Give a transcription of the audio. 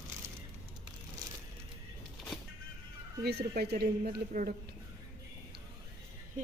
20 रुपयाच्या रेंजमधले प्रोडक्ट.